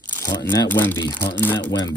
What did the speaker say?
Hunting that Wemby, hunting that Wemby.